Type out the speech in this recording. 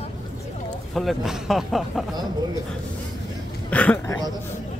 설렌다. 나는 모르겠어. 맞아?